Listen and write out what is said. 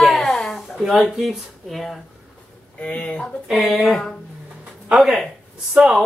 Yes. You like Peeps? Yeah. Eh. Okay, so.